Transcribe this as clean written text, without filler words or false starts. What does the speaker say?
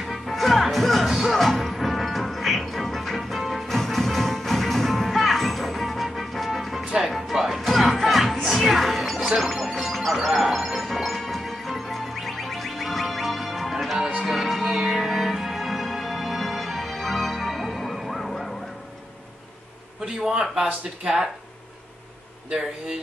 Tech by 2 points. Yeah, 7 points. Alright. And now let's go in here. What do you want, bastard cat? There is.